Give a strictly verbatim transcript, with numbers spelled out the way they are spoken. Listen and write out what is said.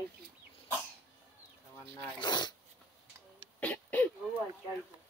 तमन्ना।